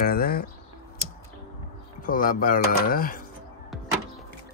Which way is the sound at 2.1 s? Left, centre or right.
Left.